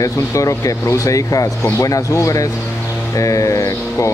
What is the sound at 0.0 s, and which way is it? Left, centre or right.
Speech, left.